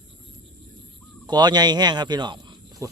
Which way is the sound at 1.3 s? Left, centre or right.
Right.